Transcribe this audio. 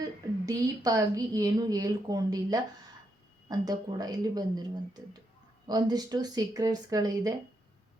ಡೀಪಾಗಿ ಏನೂ ಹೇಳ್ಕೊಂಡಿಲ್ಲ ಅಂತ ಕೂಡ ಇಲ್ಲಿ ಬಂದಿರುವಂಥದ್ದು. ಒಂದಿಷ್ಟು ಸೀಕ್ರೆಟ್ಸ್ಗಳಿದೆ.